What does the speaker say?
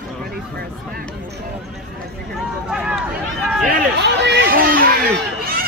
Ready for a snack. Get it!